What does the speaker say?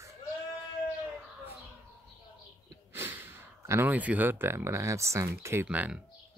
I don't know if you heard that, but I have some caveman.